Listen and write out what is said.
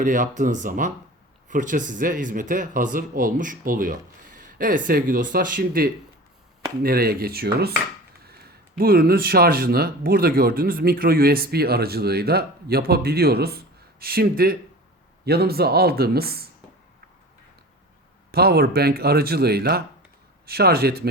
Yaptığınız zaman fırça size hizmete hazır olmuş oluyor. Evet sevgili dostlar, şimdi nereye geçiyoruz? Bu ürünün şarjını burada gördüğünüz micro USB aracılığıyla yapabiliyoruz. Şimdi yanımıza aldığımız power bank aracılığıyla şarj etme.